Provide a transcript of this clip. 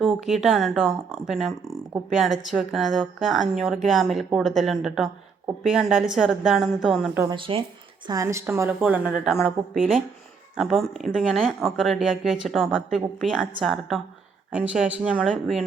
തൂക്കിയിട്ടാണ് കേട്ടോ പിന്നെ കുപ്പി അടച്ച് വെക്കണതൊക്കെ. 500 ഗ്രാമിൽ കൂടുതലുണ്ട് കേട്ടോ. കുപ്പി കണ്ടാൽ ചെറുതാണെന്ന് തോന്നും കേട്ടോ, പക്ഷേ സാധനം ഇഷ്ടംപോലെ കൊള്ളുന്നുണ്ട് കേട്ടോ നമ്മളെ കുപ്പിയിൽ. അപ്പം ഇതിങ്ങനെ ഒക്കെ റെഡിയാക്കി വെച്ചിട്ടോ 10 കുപ്പി അച്ചാർ കേട്ടോ. അതിന് ശേഷം നമ്മൾ വീണ്ടും.